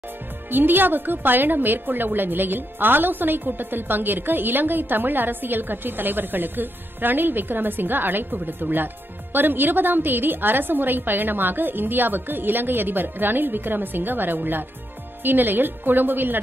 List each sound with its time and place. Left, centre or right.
0.5 s a woman's voice: right